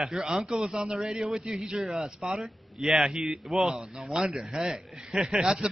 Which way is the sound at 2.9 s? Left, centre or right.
Centre.